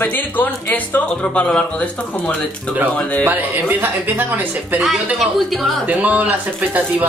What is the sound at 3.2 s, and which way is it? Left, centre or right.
Music, right.